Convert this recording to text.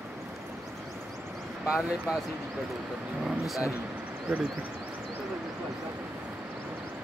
پارلے پاسے دی کڈھو ساری۔ کیہڑی؟